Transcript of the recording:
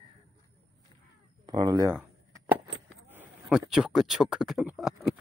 پھڑ لیا۔ اوہ چک چک کے مار۔